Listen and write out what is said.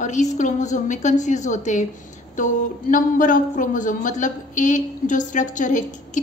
और इस क्रोमोसोम में कंफ्यूज होते हैं। तो number of chromosome मतलब ये जो स्ट्रक्चर है।